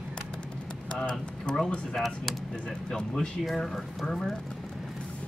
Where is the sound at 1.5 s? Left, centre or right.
Centre.